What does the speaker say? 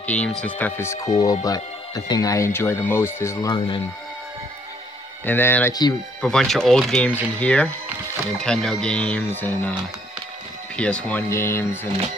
Games and stuff is cool, but the thing I enjoy the most is learning. And then I keep a bunch of old games in here, Nintendo games and PS1 games and